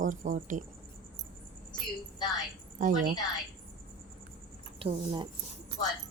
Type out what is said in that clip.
440. 2, 9, అయ్యో. 29. 29. 1.